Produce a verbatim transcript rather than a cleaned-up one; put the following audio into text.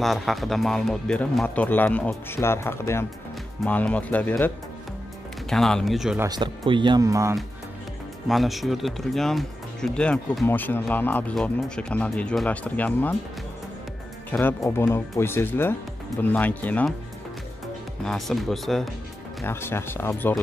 Haqida ma'lumot berib, motorlarni ot kuchlari haqida ham ma'lumotlar berib, kanalimga joylashtirib qo'yganman. Mana shu yerda turgan juda ham ko'p mashinalarni obzorini o'sha kanalga joylashtirganman. Kirib obuna bo'lib qo'ysangizlar, bundan keyin ham nasib bo'lsa yaxshi-yaxshi obzorlar.